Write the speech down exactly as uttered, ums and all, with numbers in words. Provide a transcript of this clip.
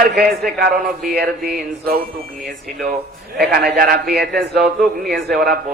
খেয়েছে, কারণ বিয়ের দিন যৌতুক নিয়েছিল। এখানে যারা বিয়েতে যৌতুক নিয়েছে ওরা।